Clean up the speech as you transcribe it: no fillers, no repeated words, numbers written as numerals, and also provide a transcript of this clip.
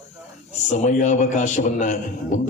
ಸಮಯಾವಕಾಶವನ್ನ ಮುಂದೆ.